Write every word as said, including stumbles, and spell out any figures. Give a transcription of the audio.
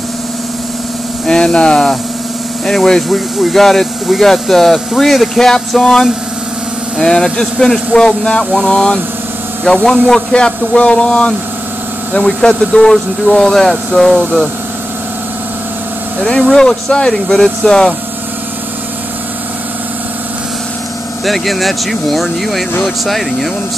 And uh, anyways, we, we got it. We got uh, three of the caps on, and I just finished welding that one on. Got one more cap to weld on. Then we cut the doors and do all that. So the it ain't real exciting, but it's uh. Then again, that's you, Warren. You ain't real exciting. You know what I'm saying?